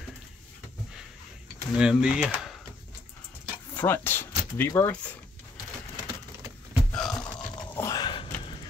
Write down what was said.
And then the front V-berth. Oh.